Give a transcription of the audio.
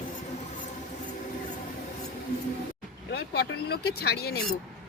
এবার পটলগুলোকে ছাড়িয়ে নেব।